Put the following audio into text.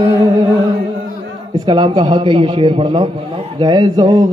इस कलाम का हक है ये शेर पढ़ना। गैज़ो।